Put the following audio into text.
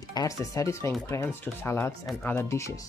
It adds a satisfying crunch to salads and other dishes.